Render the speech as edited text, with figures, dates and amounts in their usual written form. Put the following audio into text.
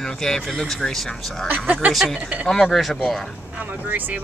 Okay, if it looks greasy, I'm sorry. I'm a greasy boy. I'm a greasy.